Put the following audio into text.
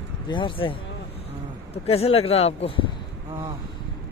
बिहार से। तो कैसे लग रहा है आपको? हाँ।